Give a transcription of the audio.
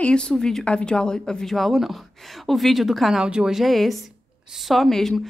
É isso, a videoaula não. O vídeo do canal de hoje é esse, só mesmo.